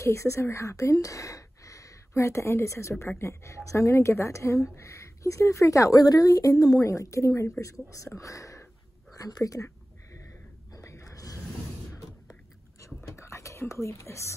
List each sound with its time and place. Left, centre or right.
0.0 s a woman's voice: left
9.1 s speech: left
10.1 s a sound: left
12.8 s whispering: left